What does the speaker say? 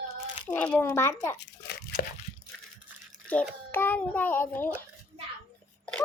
ในวงบัสอะ เก็บกั้นได้อันนี้